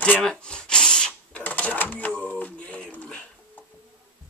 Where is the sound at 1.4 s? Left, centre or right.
Left.